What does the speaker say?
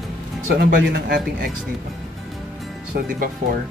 So, anong value ng ating x dito? So, di ba 4?